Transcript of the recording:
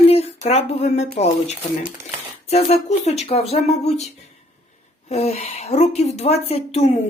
Крабовими палочками. Ця закусочка вже, мабуть, років 20 тому.